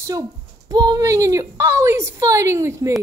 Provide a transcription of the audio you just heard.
So boring and you're always fighting with me.